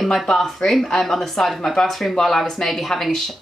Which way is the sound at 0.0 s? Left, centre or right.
Centre.